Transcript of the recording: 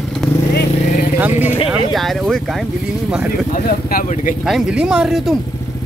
हम जा रहे। ओए कायम बिल्ली नहीं मार रहे हो, क्या बढ़ गई? कायम बिल्ली मार रहे हो तुम?